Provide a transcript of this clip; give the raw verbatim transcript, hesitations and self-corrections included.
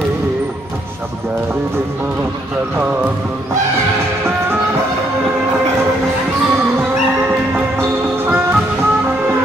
شبگرد مبتلا کن.